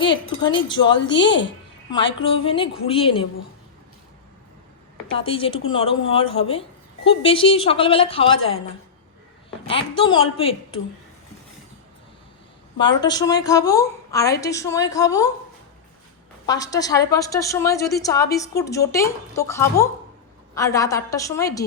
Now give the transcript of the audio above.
একটুখানি জল দিয়ে মাইক্রো ওভেনে ঘুরিয়ে নেব, তাতেই যেটুকু নরম হওয়ার হবে। খুব বেশি সকালবেলা খাওয়া যায় না, একদম অল্প একটু। 12টার সময় খাবো, 2:30টার সময় খাবো, 5টা 5:30টার সময় যদি চা বিস্কুট জোটে তো খাবো, আর রাত 8টার সময় ডিনার।